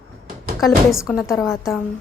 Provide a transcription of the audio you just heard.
కలిపేసుకున్న తర్వాత.